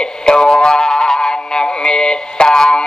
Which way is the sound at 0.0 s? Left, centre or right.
Centre.